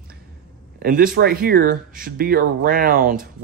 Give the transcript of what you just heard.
And this right here should be around